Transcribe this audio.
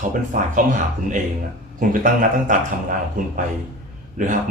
เขาเป็นฝ่ายเข้ามาหาคุณเองอะคุณก็ตั้งหน้าตั้งตาทำงานของคุณไป หรือหาก